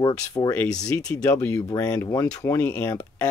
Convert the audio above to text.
Works for a ZTW brand 120 amp